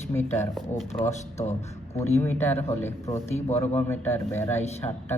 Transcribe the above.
Metre ও প্রস্থ 20 metre হলে প্রতি বর্গমিটার বেড়ায় 60 টাকা।